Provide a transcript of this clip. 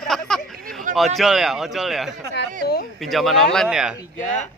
Ojol ya, ojol ya. Satu, pinjaman online ya. Tiga.